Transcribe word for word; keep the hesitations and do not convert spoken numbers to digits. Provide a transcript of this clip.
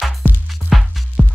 (no speech)